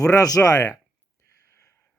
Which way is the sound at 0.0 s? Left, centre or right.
Left.